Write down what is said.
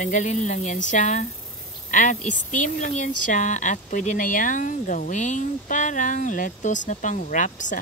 Tanggalin lang yan siya. At steam lang yan siya. At pwede na yang gawing parang lettuce na pang wrap sa